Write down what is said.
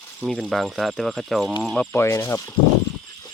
มีเป็นบางสระแต่ว่าเขาเจ้ามาปล่อยนะครับ